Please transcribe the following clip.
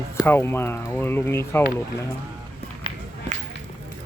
เข้ามาโอ้ลูกนี้เข้าหลุดแล้ว